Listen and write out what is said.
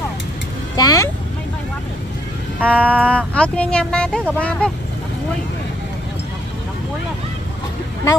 ចា អឺឲ្យគ្នាញ៉ាំដែរទៅក៏បានដែរ។ 11។